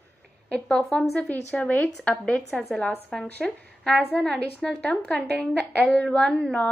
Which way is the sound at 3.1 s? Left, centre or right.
Centre.